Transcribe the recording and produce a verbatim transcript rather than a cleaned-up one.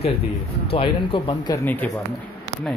कर दिए तो आयरन को बंद करने के बाद में नहीं।